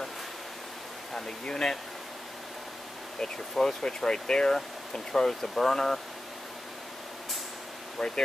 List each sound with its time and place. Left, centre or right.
1.4 s speech: centre
3.2 s speech: centre
8.0 s speech: centre